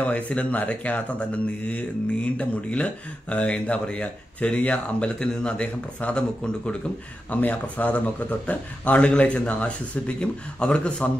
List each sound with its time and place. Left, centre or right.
0.0 s speech: left
2.3 s speech: left
7.2 s speech: left